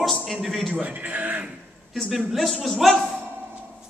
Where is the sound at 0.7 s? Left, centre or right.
Right.